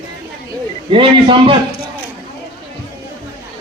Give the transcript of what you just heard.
AV Sampath.